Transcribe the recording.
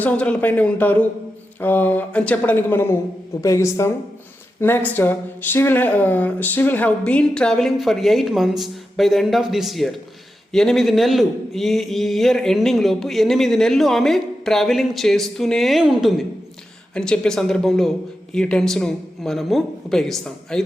సంవత్సరాల పైనే ఉంటారు అని చెప్పడానికి మనము ఉపయోగిస్తాము. Next, she will have been travelling for 8 months by the end of this year. 8 నెలలు, ఈ ఇయర్ ఎండింగ్ లోపు 8 నెలలు ఆమె ట్రావెలింగ్ చేస్తూనే ఉంటుంది అని చెప్పే సందర్భంలో ఈ టెన్స్ను మనము ఉపయోగిస్తాం. అయితే.